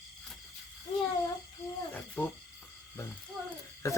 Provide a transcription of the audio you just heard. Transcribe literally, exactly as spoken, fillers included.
ตักปุ๊บเบิ่ง.